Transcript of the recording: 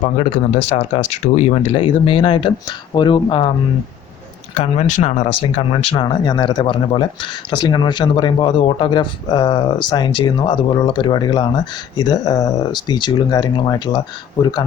പങ്കെടുക്കുന്നുണ്ട് സ്റ്റാർകാസ്റ്റ് 2 ഇവൻറ്റിൽ. ഇത് മെയിനായിട്ട് ഒരു കൺവെൻഷനാണ്, റെസ്ലിംഗ് കൺവെൻഷനാണ്. ഞാൻ നേരത്തെ പറഞ്ഞ പോലെ റെസ്ലിംഗ് കൺവെൻഷൻ എന്ന് പറയുമ്പോൾ അത് ഓട്ടോഗ്രാഫ് സൈൻ ചെയ്യുന്നു, അതുപോലുള്ള പരിപാടികളാണ് ഇത്. സ്പീച്ചുകളും കാര്യങ്ങളുമായിട്ടുള്ള ഒരു